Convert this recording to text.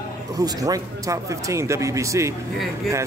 Who's ranked top 15 WBC, has